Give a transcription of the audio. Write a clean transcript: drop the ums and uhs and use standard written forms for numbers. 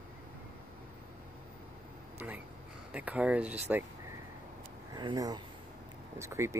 Like, the car is just like, I don't know, it's creepy.